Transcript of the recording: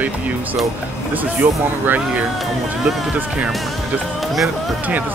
To you. So this is your moment right here. I want you to look into this camera and just pretend this